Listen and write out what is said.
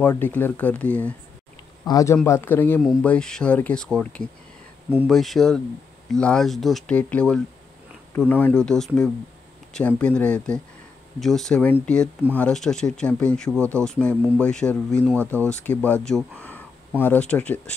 Squad declare कर दिए हैं। आज हम बात करेंगे मुंबई शहर के स्क्वाड की। मुंबई शहर लास्ट दो state level tournament होते उसमें चैम्पियन रहे थे। जो 70th Maharashtra state championship हुआ था उसमें मुंबई शहर विन हुआ था। उसके बाद जो महाराष्ट्र।